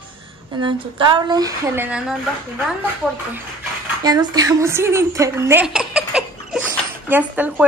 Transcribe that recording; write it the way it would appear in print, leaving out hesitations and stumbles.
En su tablet, el enano anda jugando porque ya nos quedamos sin internet. Ya está el juego.